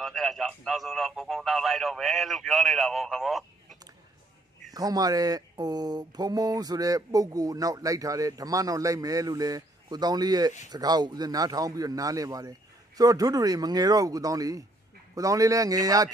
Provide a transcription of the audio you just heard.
အဲ့ဒါကြောင့် နောက်ဆုံးတော့ ဘုံဘုံနောက်လိုက်တော့မယ်လို့ ပြောနေတာပေါ့ ခမော။ ခေါင်းပါတယ်။ ဟိုဖုံဖုံဆိုတဲ့ပုဂ္ဂိုလ်နောက်လိုက်ထားတဲ့ ဓမ္မနောက်လိုက်မယ်လို့လဲ ကိုတောင်းလေးရဲ့စကားကို ဦးဇင်းနားထောင်ပြီးတော့ နားလဲပါတယ်။ ဆိုတော့ ဒုတွေမငယ်တော့ဘူး ကိုတောင်းလေး။ ကိုတောင်းလေးလည်းငယ်ရ။